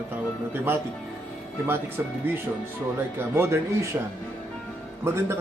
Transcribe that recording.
Tinatawag na thematic subdivision. So like Modern Asian. Maganda.